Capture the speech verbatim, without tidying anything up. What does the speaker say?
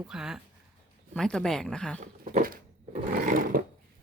ลูกค้า ไม้ตะแบกนะคะ